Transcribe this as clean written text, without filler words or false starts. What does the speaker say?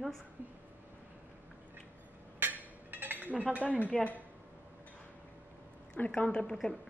Me falta limpiar el counter porque